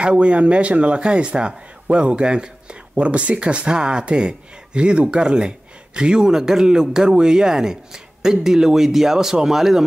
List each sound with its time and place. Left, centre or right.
0.0 s speech: right